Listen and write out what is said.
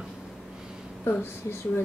Oh, he's.